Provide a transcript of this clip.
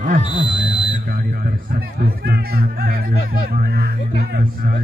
Sayang sekali tersentuh tangan dari pemain Tunas.